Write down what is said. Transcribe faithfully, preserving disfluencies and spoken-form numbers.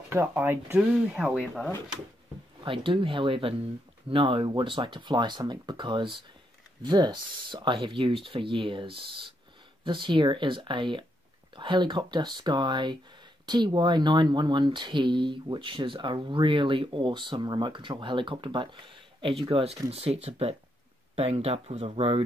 I do, however, I do, however, know what it's like to fly something, because this I have used for years. This here is a Helicopter Sky T Y nine one one T, which is a really awesome remote control helicopter, but as you guys can see, it's a bit banged up with a road.